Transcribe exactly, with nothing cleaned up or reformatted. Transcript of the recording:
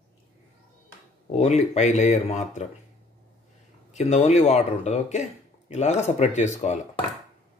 Only పై layer మాత్రం, కింద only water ఉంటుంది. ఓకే, ఇలాగా సపరేట్ చేసుకోవాలి.